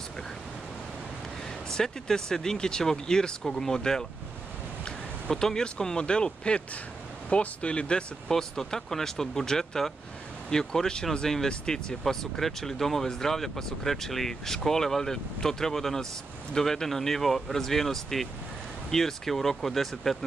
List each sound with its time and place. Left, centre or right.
1.7 s speech: centre
5.3 s speech: centre
8.3 s speech: centre